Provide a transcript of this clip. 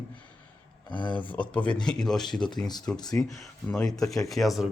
W odpowiedniej ilości do tej instrukcji. No i tak jak ja zrobiłem.